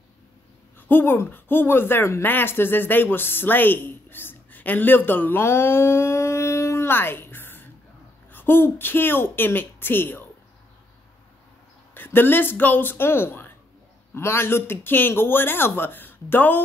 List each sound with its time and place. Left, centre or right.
0.7 s a man's voice: left
11.9 s a man's voice: left